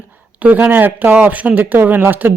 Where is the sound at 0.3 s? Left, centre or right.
Right.